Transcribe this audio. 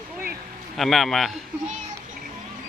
หันหน้ามา